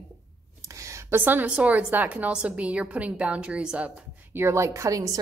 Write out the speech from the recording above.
But Son of Swords, that can also be you're putting boundaries up. You're like cutting